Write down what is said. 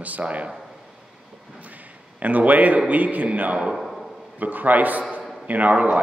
Messiah. And the way that we can know the Christ in our life.